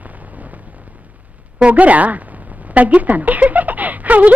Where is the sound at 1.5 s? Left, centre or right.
Right.